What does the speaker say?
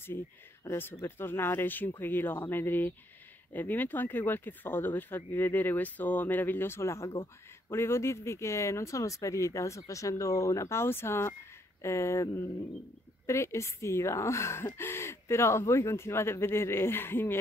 Adesso per tornare 5 km. Vi metto anche qualche foto per farvi vedere questo meraviglioso lago. Volevo dirvi che non sono sparita, sto facendo una pausa pre-estiva, però voi continuate a vedere i miei